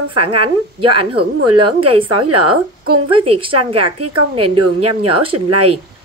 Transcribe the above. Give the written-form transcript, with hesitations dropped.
Phản ánh do ảnh hưởng mưa lớn gây xói lở, cùng với việc san gạt thi công nền đường nham nhở sình lầy.